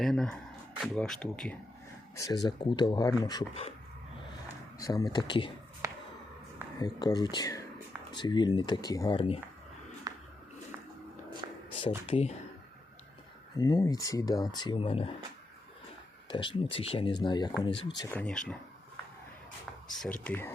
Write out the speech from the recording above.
Два штуки. Все закутав гарно, щоб саме такі, як кажуть, цивільні такі гарні сорти. Ну і ці, да, ці у мене теж. Ну, цих я не знаю, як вони звуться, звісно. Сорти.